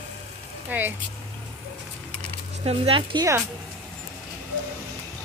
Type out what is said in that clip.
É. Estamos aqui, ó.